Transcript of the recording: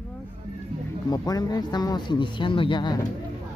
Como pueden ver, estamos iniciando ya.